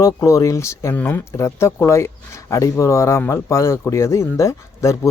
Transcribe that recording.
Chlorines என்னும் இரத்த குழாய் அடைப்பு வராமல் பாதுகாக்கக்கூடியது இந்த தர்பூசணி.